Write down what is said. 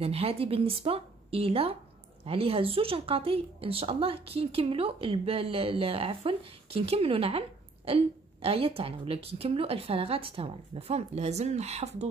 إذا هذه بالنسبة إلى عليها زوج نقاطي ان شاء الله كي نكملوا عفوا كي نكملوا نعم الايه تاعنا ولا كي نكملوا الفراغات تاعنا. مفهوم؟ لازم نحفظوا.